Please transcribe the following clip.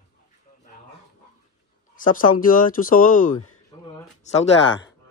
Sắp xong chưa chú Sô ơi? Xong rồi à?